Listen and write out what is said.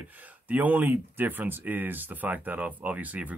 The only difference is the fact that obviously if you're